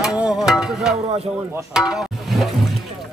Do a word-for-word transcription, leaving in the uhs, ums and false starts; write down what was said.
好好，这是我小。